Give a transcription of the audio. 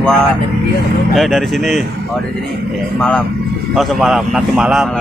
Ya, dari sini. Oh, dari sini. Semalam. Oh, semalam. Nanti malam.